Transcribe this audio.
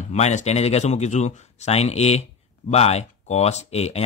Minus ટેનની જગ્યાએ શું મૂકીશું? Sine A by cos A. અહીંયા.